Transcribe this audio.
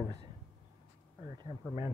Are temperamental.